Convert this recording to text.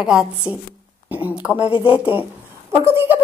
Ragazzi, come vedete, porco.